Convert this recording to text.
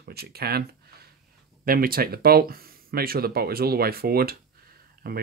which it can. Then we take the bolt, make sure the bolt is all the way forward, and we